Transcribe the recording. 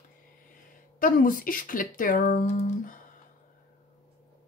Dann muss ich klettern.